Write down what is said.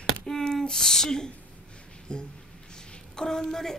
んしゅ。ころんのれ。